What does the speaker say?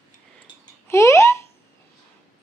হ্যাঁ?